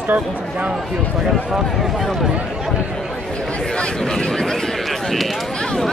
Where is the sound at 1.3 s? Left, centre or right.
Centre.